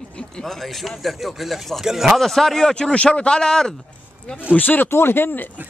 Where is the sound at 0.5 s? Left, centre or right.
Centre.